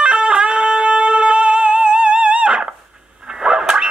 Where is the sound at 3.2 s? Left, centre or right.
Right.